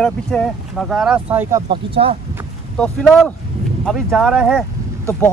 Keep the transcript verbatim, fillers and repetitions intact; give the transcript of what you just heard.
मेरा पीछे है नज़ारा चाय का बगीचा। तो फिलहाल अभी जा रहे हैं तो बहुत।